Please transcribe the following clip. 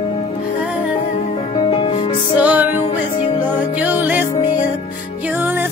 High. Soaring with you, Lord, you lift me up, you lift.